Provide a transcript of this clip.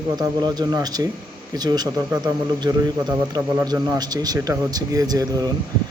কথা বলার জন্য আসছি, কিছু সতর্কতামূলক জরুরি কথাবার্তা বলার জন্য আসছি। সেটা হচ্ছে গিয়ে যে ধরুন,